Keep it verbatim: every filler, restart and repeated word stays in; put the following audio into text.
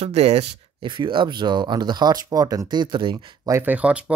After this, if you observe under the hotspot and tethering, Wi-Fi hotspot.